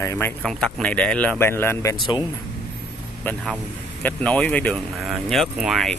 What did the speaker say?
Mấy công tắc này để bên lên bên xuống, bên hông kết nối với đường nhớt ngoài.